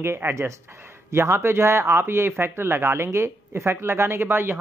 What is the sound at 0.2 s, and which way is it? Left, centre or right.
Speech, right.